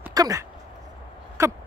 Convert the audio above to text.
Kom da. Kom.